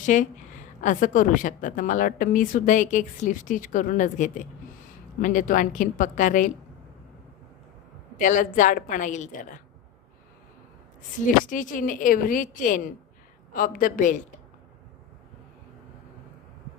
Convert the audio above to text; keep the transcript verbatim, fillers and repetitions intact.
असं करू शकता. तर मला वाटतं मी सुद्धा एक एक स्लिप स्टिच करूनच घेते, म्हणजे तो आणखीन पक्का राहील, त्याला जाडपणा येईल जरा. Slip stitch in every chain of the belt.